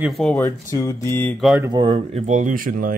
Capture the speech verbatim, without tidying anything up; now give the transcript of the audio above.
Looking forward to the Gardevoir Evolution line.